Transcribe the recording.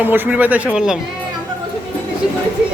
মৌসুমীর বাড়িতে এসে বললাম। আমরা মৌসুমীর বাড়িতে এসে পড়েছি।